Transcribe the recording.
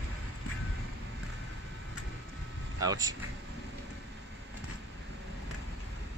Ouch.